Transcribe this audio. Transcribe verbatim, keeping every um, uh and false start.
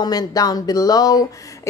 Comment down below.